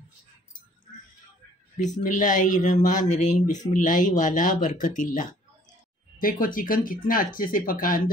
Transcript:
बिस्मिल्लाहिर्रहमानिर्रहीम, बिस्मिल्लाहि वाला बरकतिल्लाह। देखो चिकन कितना अच्छे से पका। अंदर।